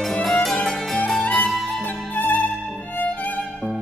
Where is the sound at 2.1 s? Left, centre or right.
Left.